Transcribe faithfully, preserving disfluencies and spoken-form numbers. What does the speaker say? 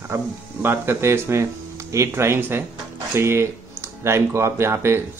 अब बात करते हैं, इसमें एट राइम्स है, तो ये राइम को आप यहाँ पे।